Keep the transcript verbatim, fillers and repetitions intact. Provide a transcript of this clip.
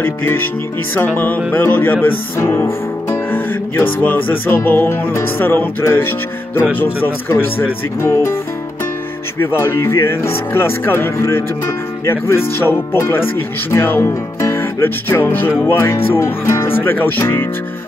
Pieśń i sama melodia bez słów niosła ze sobą starą treść, drążąc na wskroś serc i głów. Śpiewali więc, klaskali w rytm, jak wystrzał poklask ich grzmiał, lecz ciążył łańcuch, zwlekał świt.